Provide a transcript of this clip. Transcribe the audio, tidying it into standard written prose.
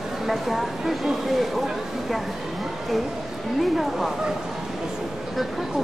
La gare TGV Haute-Picardie et Lille-Europe. Ce train.